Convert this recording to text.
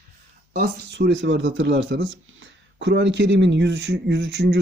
Asr suresi vardı hatırlarsanız. Kur'an-ı Kerim'in 103.